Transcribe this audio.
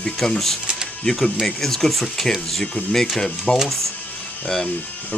Becomes, you could make, it's good for kids. You could make a both.